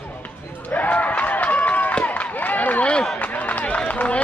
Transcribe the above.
Right away.